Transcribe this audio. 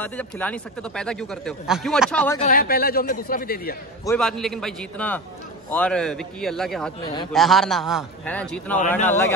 जब खिला नहीं सकते तो पैदा क्यों करते हो? क्यों अच्छा ओवर कराया पहला जो हमने दूसरा भी दे दिया। कोई बात नहीं, लेकिन भाई जीतना और विक्की अल्लाह के हाथ में है, हारना हाँ है ना, जीतना और हारना अल्लाह के।